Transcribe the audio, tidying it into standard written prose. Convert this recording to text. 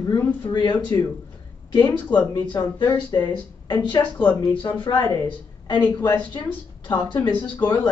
Room 302. Games Club meets on Thursdays, and Chess Club meets on Fridays. Any questions? Talk to Mrs. Gorley.